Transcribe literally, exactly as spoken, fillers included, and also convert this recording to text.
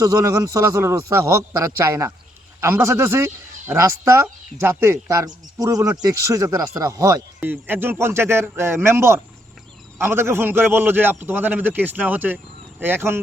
জনগণ চলাচলের রাস্তা হোক তারা চায় না। আমরা চাইতেছি রাস্তা যাতে তার পুরনো টেকসই যাতে রাস্তাটা হয়। একজন পঞ্চায়েতের মেম্বার আমাদেরকে ফোন করে বললো যে তোমাদের নামে তো কেস নেওয়া হচ্ছে এখন।